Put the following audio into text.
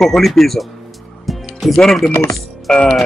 Holy basil. It's one of the most